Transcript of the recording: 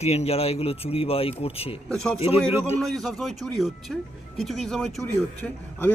যারা এগুলো চুরি বা এই করছে, সবসময় এরকম নয় যে সবসময় চুরি হচ্ছে, কিছু কিছু সময় চুরি হচ্ছে। আমি।